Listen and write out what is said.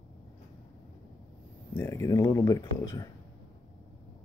Yeah, getting a little bit closer.